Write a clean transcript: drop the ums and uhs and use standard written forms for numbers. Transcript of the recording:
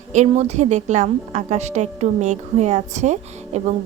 এর মধ্যে দেখলাম আকাশটা একটু মেঘ হয়ে আছে এবং।